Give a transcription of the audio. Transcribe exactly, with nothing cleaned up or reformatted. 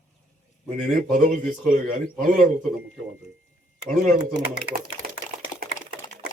మరి నేనేం పదవులు తీసుకోలేదు కానీ పనులు అడుగుతున్నా ముఖ్యమంత్రి, పనులు అడుగుతున్నా మన కోసం.